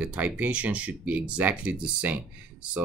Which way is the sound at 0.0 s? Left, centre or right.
Centre.